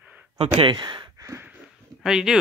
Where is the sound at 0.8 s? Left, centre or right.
Right.